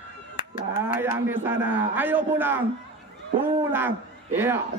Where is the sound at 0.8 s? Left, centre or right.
Centre.